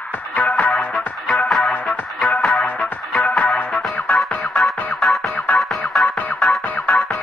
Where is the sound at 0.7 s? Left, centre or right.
Centre.